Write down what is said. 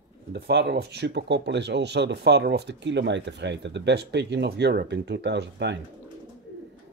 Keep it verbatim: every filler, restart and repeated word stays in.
And the father of the Superkoppel is also the father of the Kilometervreter, the best pigeon of Europe in two thousand nine.